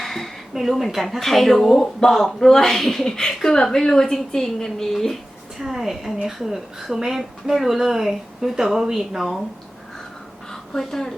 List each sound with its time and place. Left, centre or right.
0.0 s a sound: centre
0.5 s speech: centre
5.5 s speech: centre
10.5 s speech: centre